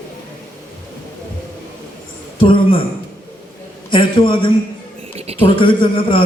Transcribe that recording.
തുടർന്ന് ഏറ്റവും ആദ്യം തുടക്കത്തിൽ തന്നെ.